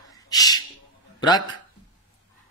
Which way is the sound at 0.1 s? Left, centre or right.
Centre.